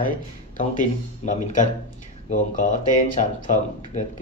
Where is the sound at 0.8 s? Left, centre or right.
Left.